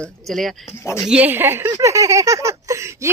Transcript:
चलेगा। ये है। ये।